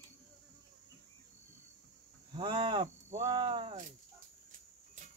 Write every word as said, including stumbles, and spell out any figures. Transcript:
Rapaz!